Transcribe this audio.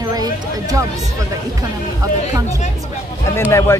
Generate jobs for the economy of the country as well. And then they won't.